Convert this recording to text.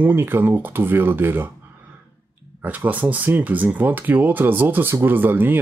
Única no cotovelo dele, ó. Articulação simples, enquanto que outras figuras da linha